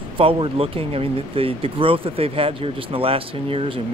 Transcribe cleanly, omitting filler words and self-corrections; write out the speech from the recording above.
Forward-looking, I mean, the growth that they've had here just in the last 10 years, and